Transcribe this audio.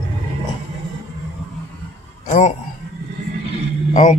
I don't.